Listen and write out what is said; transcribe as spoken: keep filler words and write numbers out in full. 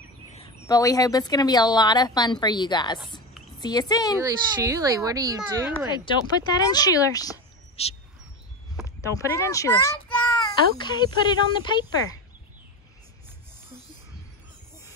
But we hope it's gonna be a lot of fun for you guys. See you soon. Shuli, Shuli, what are you doing? Okay, don't put that in Shuler's. Shh. Don't put it in Shuler's. Okay, put it on the paper.